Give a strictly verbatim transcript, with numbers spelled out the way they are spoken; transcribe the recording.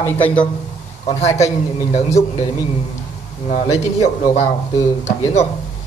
mươi kênh thôi. Còn hai kênh thì mình đã ứng dụng để mình lấy tín hiệu đầu vào từ cảm biến rồi.